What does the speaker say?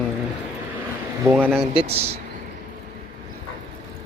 Bunga ng dates.